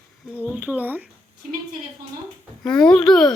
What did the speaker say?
Ne oldu lan? Kimin telefonu? Ne oldu?